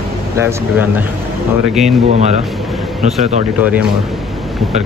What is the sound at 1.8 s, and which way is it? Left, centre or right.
Speech, right.